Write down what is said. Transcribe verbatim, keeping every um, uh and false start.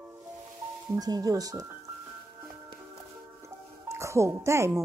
今天又是口袋。